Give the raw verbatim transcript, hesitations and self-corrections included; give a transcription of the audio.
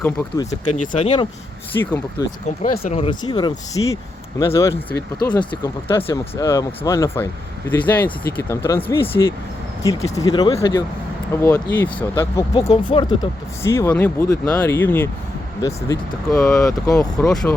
Комплектуються кондиціонером, всі комплектуються компресором, ресівером, всі, в незалежності від потужності, комплектація макс- е, максимально файн. Відрізняється тільки там трансмісії, кількість гідровиходів, вот, і все. Так, по, по комфорту, тобто всі вони будуть на рівні, де сидить тако, такого хорошого.